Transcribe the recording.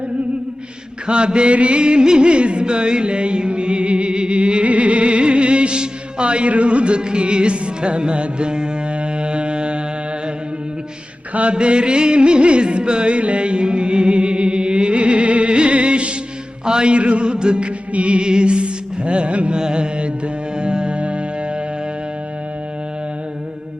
Kaderimiz böyleymiş, ayrıldık istemeden. Kaderimiz böyleymiş, ayrıldık istemeden.